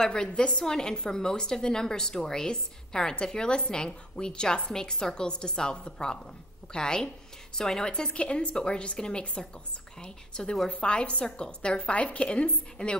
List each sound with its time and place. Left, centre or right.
0.0 s a woman's voice: centre